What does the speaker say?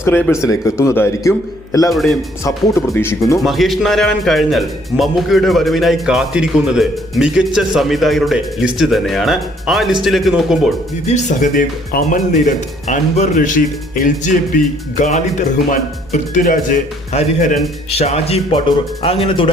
സബ്സ്ക്രൈബേഴ്സിലേക്ക് എത്തുന്നതായിരിക്കും. എല്ലാവരുടെയും സപ്പോർട്ട് പ്രതീക്ഷിക്കുന്നു. മഹേഷ് നാരായണൻ കഴിഞ്ഞാൽ മമ്മൂക്കയുടെ വരവിനായി കാത്തിരിക്കുന്നത് മികച്ച സംവിധായകരുടെ ലിസ്റ്റ് തന്നെയാണ്. ആ ലിസ്റ്റിലേക്ക് നോക്കുമ്പോൾ Nitish Sahadev, Amal Neerad, Anwar Rasheed, LJP, Khalid Rahman, Prithviraj, Hariharan, Shaji Padoor അങ്ങനെ.